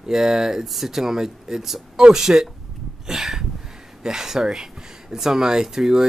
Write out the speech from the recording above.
Yeah, it's sitting on my, it's, oh shit. Yeah, sorry. It's on my 3-wood.